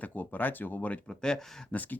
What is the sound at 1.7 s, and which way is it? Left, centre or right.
Speech, left.